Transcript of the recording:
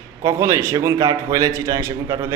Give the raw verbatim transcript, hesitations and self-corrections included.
কখনোই সেগুন কাঠ হইলে, চিটাগাং সেগুন কাঠ হলে।